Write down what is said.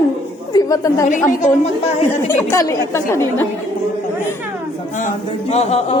Di ba tanda yung ampon? Magpahid, Ate Baby. Kaliitan kanina. Oo.